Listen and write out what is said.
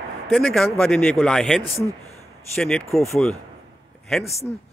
Denne gang var det Nikolaj Hansen, Jeanette Kofod Hansen.